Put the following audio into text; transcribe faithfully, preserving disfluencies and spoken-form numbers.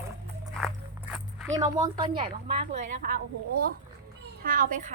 นี่มะม่วงต้นใหญ่มากๆเลยนะคะ โอ้โห ถ้าเอาไปขาย